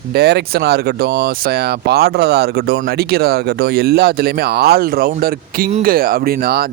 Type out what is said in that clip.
டைரக்ஷனாக இருக்கட்டும், பாடுறதா இருக்கட்டும், நடிக்கிறதா இருக்கட்டும், எல்லாத்துலேயுமே all rounder king அப்படின்னா.